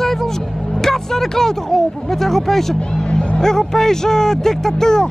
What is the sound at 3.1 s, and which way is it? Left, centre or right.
Speech, left.